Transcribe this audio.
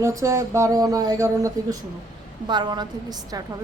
হচ্ছে 12 আনা 11 আনা থেকে শুরু। 12 আনা থেকে স্টার্ট হবে।